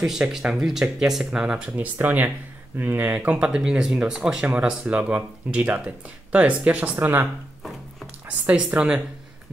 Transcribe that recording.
Oczywiście jakiś tam wilczek, piesek na przedniej stronie, kompatybilny z Windows 8 oraz logo G-Daty. To jest pierwsza strona. Z tej strony.